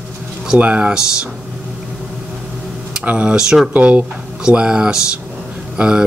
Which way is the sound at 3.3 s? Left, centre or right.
Centre.